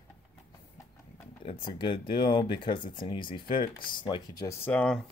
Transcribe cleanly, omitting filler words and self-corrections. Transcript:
It's a good deal because it's an easy fix, like you just saw.